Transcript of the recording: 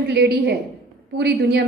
Lady है पूरी दुनिया।